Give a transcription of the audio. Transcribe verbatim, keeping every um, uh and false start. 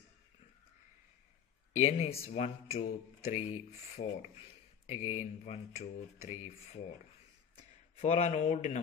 N is one, two, three, four. Again one, two, three, four. For an odd number.